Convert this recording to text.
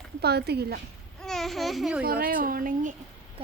പകുത്തിക്കില്ല, കുറേ ഉണങ്ങി.